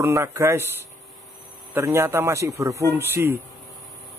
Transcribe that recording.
Guys, ternyata masih berfungsi.